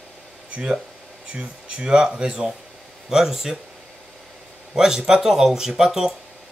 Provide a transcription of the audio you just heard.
Tu as raison. Ouais, je sais. Ouais, j'ai pas tort, Raouf, j'ai pas tort.